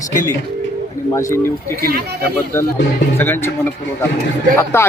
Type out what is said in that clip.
केली आणि माझी नियुक्ती केली त्याबद्दल सगळ्यांचे मनपूर्वक आभार. आता.